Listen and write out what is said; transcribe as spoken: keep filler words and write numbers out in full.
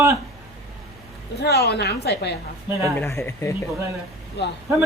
แล้วถ้าเราเอาน้ำใส่ไปอะคะ ไม่ได้ ไม่ได้ มีผลอะไรเลย เหรอ ถ้ามัน